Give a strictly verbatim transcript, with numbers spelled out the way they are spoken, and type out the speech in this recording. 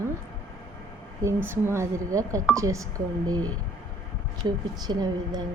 Rings మాదిరిగా cut చేసుకోండి చూపించిన విధంగా.